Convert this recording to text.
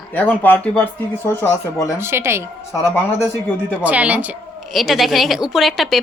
এখন party birds কি কি 600 আছে বলেন? সেটাই। সারা বাংলাদেশে কেউ দিতে পারবে না। চ্যালেঞ্জ। এটা দেখেন, উপরে একটা।